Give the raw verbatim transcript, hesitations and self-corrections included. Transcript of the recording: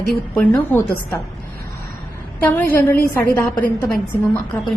उत्पन्न होत असतात. त्यामुळे जनरली साडे दहापर्यंत, मॅक्झिमम अकरापर्यंत.